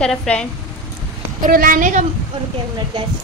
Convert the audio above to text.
Friend रुलाने का, रुकिए एक मिनट गाइस।